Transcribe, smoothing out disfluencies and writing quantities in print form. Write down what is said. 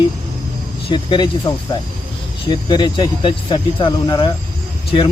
शेतकऱ्याची संस्था आहे. शेतकऱ्याच्या हितासाठी चालवणारा चेअरमन.